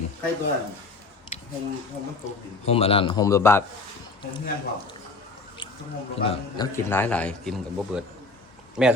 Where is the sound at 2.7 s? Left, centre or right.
Centre.